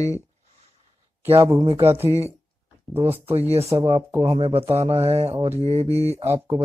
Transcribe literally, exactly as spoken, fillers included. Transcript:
क्या भूमिका थी। दोस्तों ये सब आपको हमें बताना है और ये भी आपको।